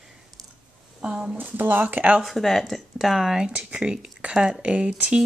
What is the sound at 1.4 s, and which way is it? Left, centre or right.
Speech, right.